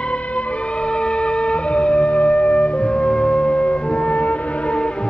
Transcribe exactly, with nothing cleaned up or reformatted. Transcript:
(no speech)